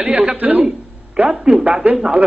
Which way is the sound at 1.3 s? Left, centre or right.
Centre.